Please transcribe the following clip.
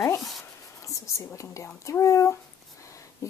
All right, so see, looking down through, you